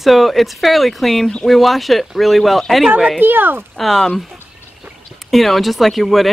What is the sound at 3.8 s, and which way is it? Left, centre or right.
Speech, centre.